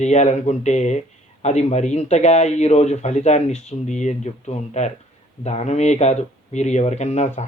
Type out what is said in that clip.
చేయాలనుకుంటే అది మరింతగా ఈరోజు ఫలితాన్ని ఇస్తుంది అని చెప్తూ ఉంటారు. దానమే కాదు, మీరు ఎవరికన్నా